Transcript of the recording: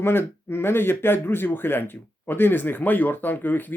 У мене є 5 друзів-ухилянтів. Один із них майор танкових.